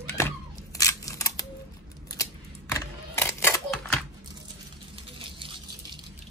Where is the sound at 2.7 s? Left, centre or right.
Centre.